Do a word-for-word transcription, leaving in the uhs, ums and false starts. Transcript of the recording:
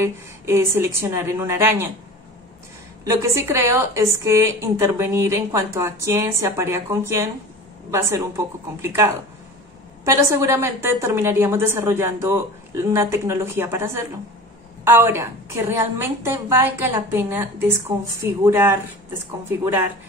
Eh, seleccionar en una araña. Lo que sí creo es que intervenir en cuanto a quién se aparea con quién va a ser un poco complicado, pero seguramente terminaríamos desarrollando una tecnología para hacerlo. Ahora, que realmente valga la pena desconfigurar, desconfigurar.